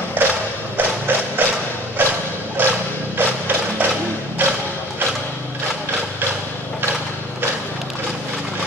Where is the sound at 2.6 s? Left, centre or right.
Right.